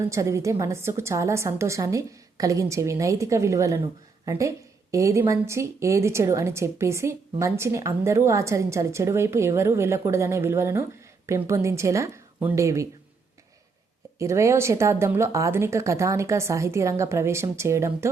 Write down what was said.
చదివితే మనస్సుకు చాలా సంతోషాన్ని కలిగించేవి. నైతిక విలువలను అంటే ఏది మంచి ఏది చెడు అని చెప్పేసి మంచిని అందరూ ఆచరించాలి, చెడు వైపు ఎవరూ వెళ్ళకూడదనే విలువలను పెంపొందించేలా ఉండేవి. 20వ శతాబ్దంలో ఆధునిక కథానిక సాహితీ రంగ ప్రవేశం చేయడంతో.